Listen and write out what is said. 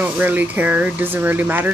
Don't really care. It doesn't really matter.